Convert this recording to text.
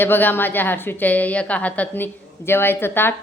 हे बघा, माझ्या हर्षूच्या एका हातातनी जेवायचं ताट.